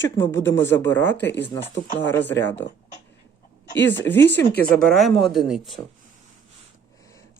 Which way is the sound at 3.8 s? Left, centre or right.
Centre.